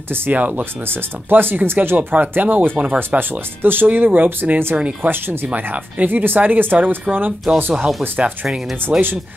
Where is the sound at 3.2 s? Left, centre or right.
Right.